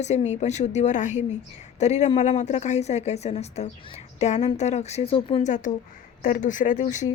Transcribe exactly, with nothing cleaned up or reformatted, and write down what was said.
मी पण शुद्धीवर आहे मी. तरी रमाला मात्र काहीच ऐकायचं नसतं. त्यानंतर अक्षय झोपून जातो. तर दुसऱ्या दिवशी.